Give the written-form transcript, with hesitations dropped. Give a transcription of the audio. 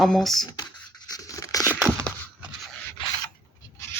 Almost.